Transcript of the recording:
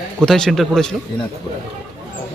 কোথায় সেন্টার পড়েছিল? এনায়েতপুরে।